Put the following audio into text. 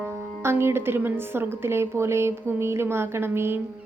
അങ്ങയുടെ തിരുമനസ്സ് സ്വർഗത്തിലെ പോലെ ഭൂമിയിലുമാകണമേ.